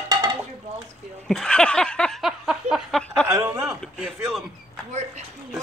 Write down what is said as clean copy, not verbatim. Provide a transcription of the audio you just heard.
How does your balls feel? I don't know. I can't feel them.